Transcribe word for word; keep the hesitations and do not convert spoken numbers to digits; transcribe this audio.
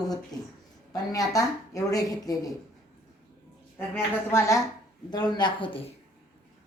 होत नाही, पण मी आता एवढे घेतलेले. तर मी आता तुम्हाला दळून दाखवते.